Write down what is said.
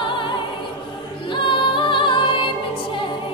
I've been changed.